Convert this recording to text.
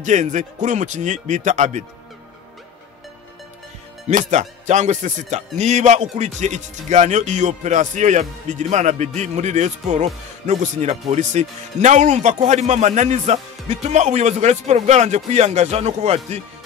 Yagenze kuri uyu mukinnyi bita Abedi. Mister cyangwa se Sita, niba ukurikiye iki kiganiro, iyi operasiyo ya Bigirimana Abedi muri Rayon Sport no gusinyira Polisi, nawe urumva ko harimo amananiza bituma ubuyobozi bwa Rayon Sport bwaranje kwiyangaja no kuvuga ati.